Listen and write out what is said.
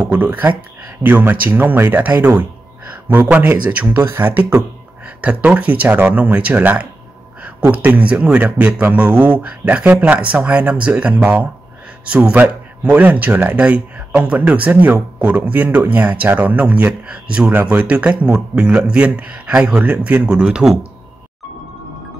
Của đội khách, điều mà chính ông ấy đã thay đổi. Mối quan hệ giữa chúng tôi khá tích cực, thật tốt khi chào đón ông ấy trở lại. Cuộc tình giữa người đặc biệt và MU đã khép lại sau 2 năm rưỡi gắn bó. Dù vậy, mỗi lần trở lại đây, ông vẫn được rất nhiều cổ động viên đội nhà chào đón nồng nhiệt, dù là với tư cách một bình luận viên hay huấn luyện viên của đối thủ.